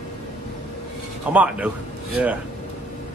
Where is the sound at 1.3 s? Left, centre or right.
Centre.